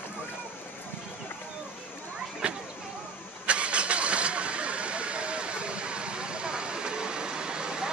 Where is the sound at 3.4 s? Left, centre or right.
Right.